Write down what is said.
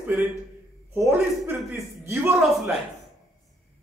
Spirit. Holy Spirit is giver of life.